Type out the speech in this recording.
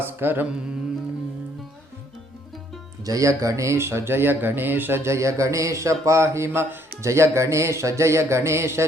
ಭಾಸ್ಕರಂ. Jaya Ganesha Jaya Ganesha Jaya Ganesha ಪಾಹಿಮ, Jaya Ganesha Jaya Ganesha.